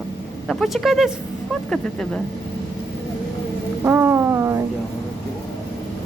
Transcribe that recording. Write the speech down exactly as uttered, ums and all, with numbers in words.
Та почекай, десь фоткати тебе. Ой.